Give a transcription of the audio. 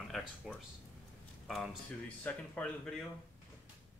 X-Force. To the second part of the video.